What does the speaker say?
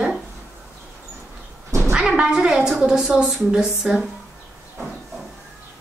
Aynen, bence de yatak odası olsun burası.